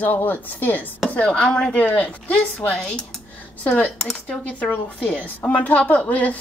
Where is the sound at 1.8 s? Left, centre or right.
Left.